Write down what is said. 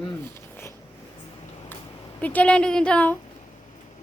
పిచ్చలు ఏంటి తింటున్నావు?